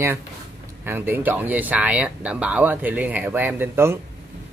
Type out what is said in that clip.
Nha. Hàng tuyển chọn về xài á, đảm bảo á, thì liên hệ với em tên Tuấn.